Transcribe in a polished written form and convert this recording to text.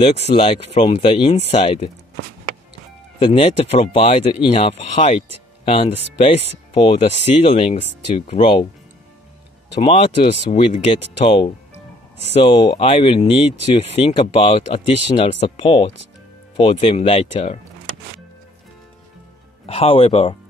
Looks like from the inside. The net provides enough height and space for the seedlings to grow. Tomatoes will get tall, so I will need to think about additional support for them later. However,